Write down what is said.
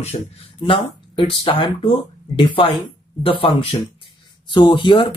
Now it's time to define the function. So here